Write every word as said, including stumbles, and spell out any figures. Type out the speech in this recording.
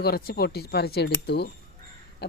കുറച്ച് പൊട്ടി പറിച്ചെടുത്തു.